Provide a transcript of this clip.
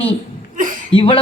இவ்வளவு.